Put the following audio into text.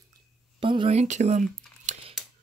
Bumps right into him.